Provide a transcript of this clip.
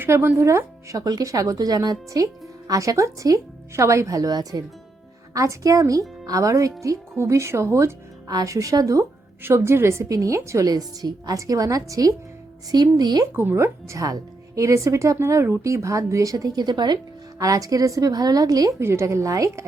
নমস্কার বন্ধুরা, সকলকে স্বাগত জানাচ্ছি। আশা করছি সবাই ভালো আছেন। আজকে আমি আবারও একটি খুবই সহজ আর সুস্বাদু সবজির রেসিপি নিয়ে চলে এসেছি। আজকে বানাচ্ছি সিম দিয়ে কুমড়োর ঝাল। এই রেসিপিটা আপনারা রুটি ভাত দুইয়ের সাথেই খেতে পারেন। আর আজকের রেসিপি ভালো লাগলে ভিডিওটাকে লাইক।